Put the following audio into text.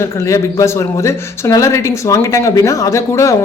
இருக்கு இல்லையா big pass வரும்போது. ஸோ நல்ல ரேட்டிங்ஸ் வாங்கிட்டாங்க அப்படின்னா அதை கூட அவங்க